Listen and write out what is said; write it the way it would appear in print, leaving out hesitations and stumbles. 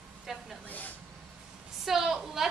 Definitely. So let's